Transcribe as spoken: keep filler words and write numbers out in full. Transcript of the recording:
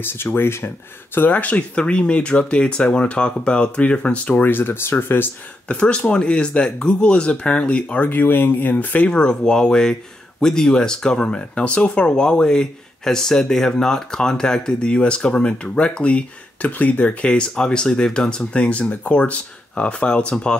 Situation. So there are actually three major updates I want to talk about, three different stories that have surfaced. The first one is that Google is apparently arguing in favor of Huawei with the U S government. Now, so far, Huawei has said they have not contacted the U S government directly to plead their case. Obviously, they've done some things in the courts, uh, filed some possible